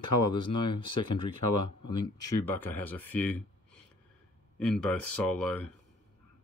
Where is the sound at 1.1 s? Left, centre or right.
Left.